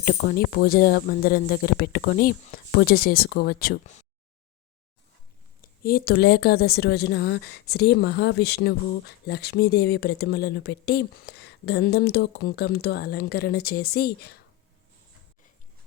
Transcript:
పెట్టుకొని పూజ మందిరం దగ్గర పెట్టుకొని పూజ చేసుకోవచ్చు. ఈ తొలేకాదశి రోజున శ్రీ మహావిష్ణువు, లక్ష్మీదేవి ప్రతిమలను పెట్టి గంధంతో కుంకుమతో అలంకరణ చేసి.